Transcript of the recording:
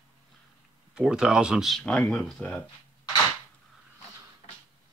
4 thousandths, I can live with that.